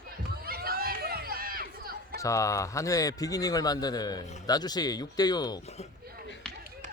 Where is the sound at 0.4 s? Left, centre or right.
Right.